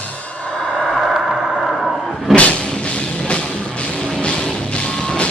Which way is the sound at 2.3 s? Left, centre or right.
Left.